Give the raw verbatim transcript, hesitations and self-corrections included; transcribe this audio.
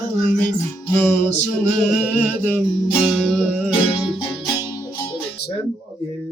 Nasıl edem ben? Ben e,